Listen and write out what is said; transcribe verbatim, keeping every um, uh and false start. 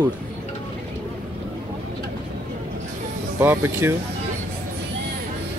The barbecue.